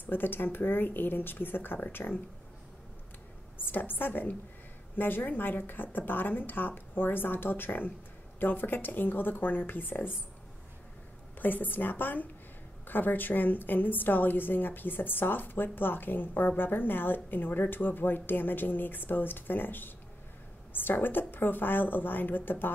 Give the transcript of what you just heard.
with a temporary 8-inch piece of cover trim. Step 7. Measure and miter cut the bottom and top horizontal trim. Don't forget to angle the corner pieces. Place the Snap-on cover trim and install using a piece of soft wood blocking or a rubber mallet in order to avoid damaging the exposed finish. Start with the profile aligned with the bottom.